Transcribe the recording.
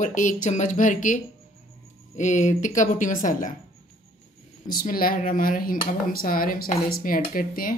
और 1 चम्मच भर के टिक्का बोटी मसाला। बिस्मिल्लाहिर्रहमानिर्रहीम। अब हम सारे मसाले इसमें ऐड करते हैं।